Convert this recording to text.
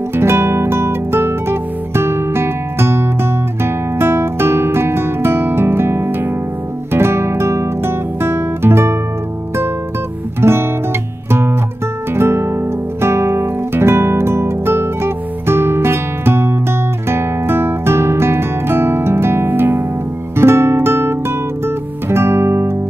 (no speech)